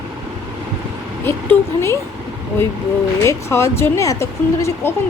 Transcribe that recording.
একটুখানি ওই খাওয়ার জন্যে এতক্ষণ ধরে যে কখন।